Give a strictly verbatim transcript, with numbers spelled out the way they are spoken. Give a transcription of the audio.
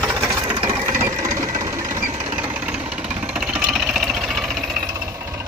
(no speech)